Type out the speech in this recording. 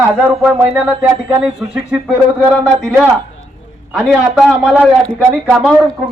1000 रुपये महिन्यानं त्या ठिकाणी सुशिक्षित बेरोजगारांना दिल्या आणि आता आम्हाला या ठिकाणी कामावरून.